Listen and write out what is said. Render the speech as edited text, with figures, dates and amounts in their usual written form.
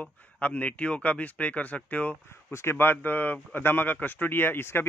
आप नेटिवो का भी स्प्रे कर सकते हो। उसके बाद अदामा का कस्टोडिया, इसका भी।